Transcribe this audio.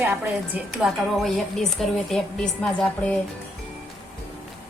આપણે જેટલા કરવો હોય, એક ડીશ કરવી હોય તો એક ડીશમાં જ આપણે.